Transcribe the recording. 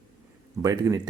బయటకు.